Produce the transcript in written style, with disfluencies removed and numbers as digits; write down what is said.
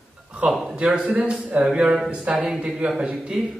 خب، dear students, we are studying degree of adjective.